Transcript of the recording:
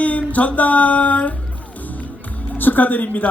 전달 축하드립니다.